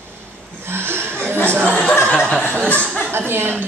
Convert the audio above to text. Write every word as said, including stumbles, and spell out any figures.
It was, um, it was at the end.